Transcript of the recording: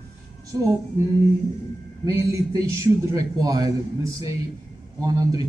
So mainly they should require, let's say, 100.